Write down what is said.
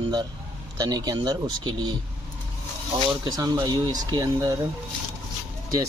अंदर, तने के अंदर, उसके लिए। और किसान भाइयों इसके अंदर जैसे।